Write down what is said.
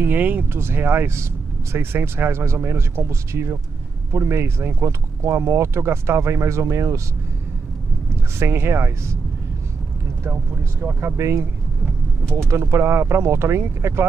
R$ 500, R$ 600 mais ou menos de combustível por mês, né? Enquanto com a moto eu gastava aí mais ou menos R$ 100. Então por isso que eu acabei voltando para a moto. Além, é claro,